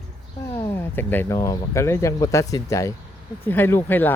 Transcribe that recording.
จั่งใดนอ ก็เลยยังบ่ตัดสินใจ สิให้ลูกให้หล